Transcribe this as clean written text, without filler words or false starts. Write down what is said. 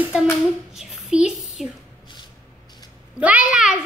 Também é muito difícil. Vai lá,